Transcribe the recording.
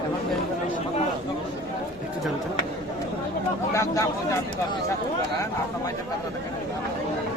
একটু জানতেন।